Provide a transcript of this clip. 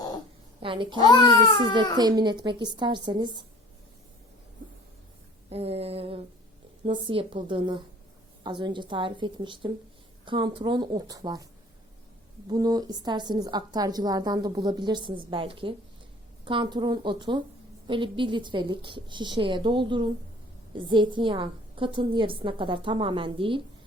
Yani kendinizi siz de temin etmek isterseniz nasıl yapıldığını az önce tarif etmiştim. Kantron ot var. Bunu isterseniz aktarcılardan da bulabilirsiniz belki. Kantron otu böyle 1 litrelik şişeye doldurun. Zeytinyağı katın yarısına kadar, tamamen değil.